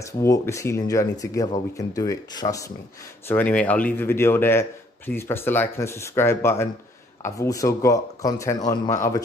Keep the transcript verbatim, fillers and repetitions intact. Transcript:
Let's walk this healing journey together. We can do it, trust me. So anyway, I'll leave the video there. Please press the like and the subscribe button. I've also got content on my other